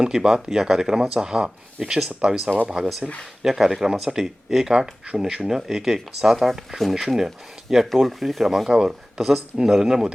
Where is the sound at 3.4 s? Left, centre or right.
Centre.